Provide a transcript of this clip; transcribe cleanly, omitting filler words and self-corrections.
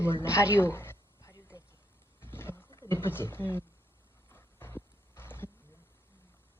몰라. 발효. 발효되게. 예쁘지? 응.